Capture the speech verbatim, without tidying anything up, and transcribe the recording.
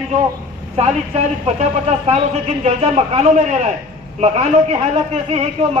जो चालीस चालीस पचास पचास सालों से जिन जर्जर मकानों में रह रहे हैं, मकानों की हालत ऐसी है कि वो।